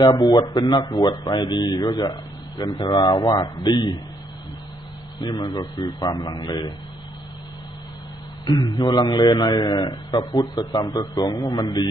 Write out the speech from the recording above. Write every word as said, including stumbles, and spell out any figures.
จะบวชเป็นนักบวชไปดีหรือจะเป็นฆราวาสดี นี่มันก็คือความลังเล โยลังเลในพระพุทธธรรมพระสงฆ์ว่ามันดี